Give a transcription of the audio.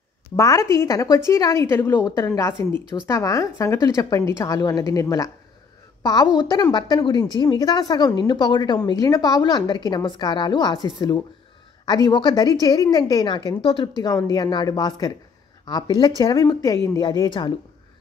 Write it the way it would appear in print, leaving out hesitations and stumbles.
భారతి తనకొచ్చి రాని తెలుగులో ఉత్తరం రాసింది. చూస్తావా, సంగతులు చెప్పండి చాలు అన్నది నిర్మల. పావు ఉత్తరం భర్తను గురించి, మిగతా సగం నిన్ను పొగడటం, మిగిలిన పావులు అందరికీ నమస్కారాలు, ఆశీస్సులు. అది ఒక దరి చేరిందంటే నాకెంతో తృప్తిగా ఉంది అన్నాడు భాస్కర్. ఆ పిల్ల చెరవిముక్తి అయ్యింది, అదే చాలు.